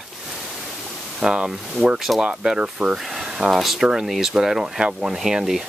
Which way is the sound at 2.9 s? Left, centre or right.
Centre.